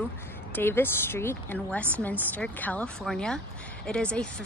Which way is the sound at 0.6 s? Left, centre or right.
Centre.